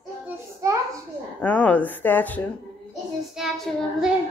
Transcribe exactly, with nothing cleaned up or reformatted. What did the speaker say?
It's a statue. Oh, the statue. It's a Statue of Liberty.